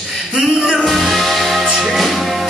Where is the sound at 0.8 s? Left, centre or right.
Centre.